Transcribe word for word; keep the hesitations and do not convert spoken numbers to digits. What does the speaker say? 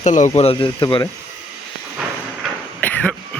তলাও করা যেতে পারে।